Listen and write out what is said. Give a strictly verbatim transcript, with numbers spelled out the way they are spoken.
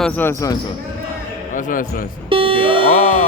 Nice, nice, nice. Nice, nice, nice. 오케이. 아.